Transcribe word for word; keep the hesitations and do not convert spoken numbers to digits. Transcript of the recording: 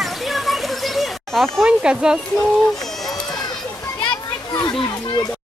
Афонька заснул. Ребенок.